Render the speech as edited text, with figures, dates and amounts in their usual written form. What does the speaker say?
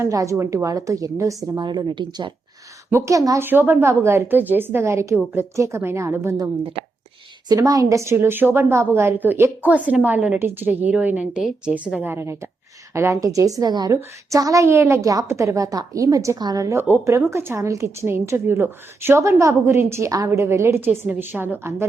రాజు వంటి వాళ్లతో ఎన్నో సినిమాలలో నటించారు. ముఖ్యంగా శోభన్ బాబు గారితో జయసుధ గారికి ఓ ప్రత్యేకమైన అనుబంధం ఉందట. సినిమా ఇండస్ట్రీలో శోభన్ బాబు గారితో ఎక్కువ సినిమాల్లో నటించిన హీరోయిన్ అంటే జయసుధ గారనట. అలాంటి జయసుధ గారు చాలా ఏళ్ల గ్యాప్ తర్వాత ఈ మధ్య కాలంలో ఓ ప్రముఖ ఛానల్కి ఇచ్చిన ఇంటర్వ్యూలో శోభన్ బాబు గురించి ఆవిడ వెల్లడి చేసిన విషయాలు అందరి